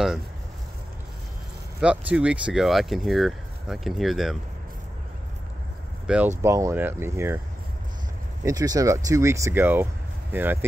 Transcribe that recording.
About 2 weeks ago, I can hear them. Bells bawling at me here. Introduced them about 2 weeks ago, and I think.